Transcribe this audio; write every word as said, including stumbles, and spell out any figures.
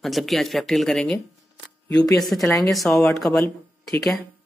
मतलब कि आज प्रैक्टिकल करेंगे। यूपीएस से चलाएंगे सौ वाट का बल्ब, ठीक है।